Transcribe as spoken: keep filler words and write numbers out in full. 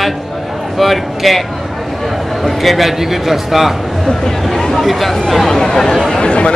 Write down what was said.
Porque, porque mi gutta sta. Gutta sta.